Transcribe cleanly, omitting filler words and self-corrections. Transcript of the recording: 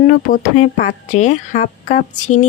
প্রথমে পাত্রে half cup চিনি।